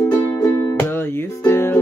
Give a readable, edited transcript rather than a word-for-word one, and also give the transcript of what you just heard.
Will you still